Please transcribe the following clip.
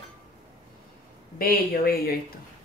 Bello, bello esto.